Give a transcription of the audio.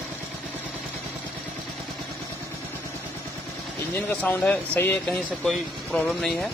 Engine का sound है सही है, कहीं से कोई प्रॉब्लम नहीं है।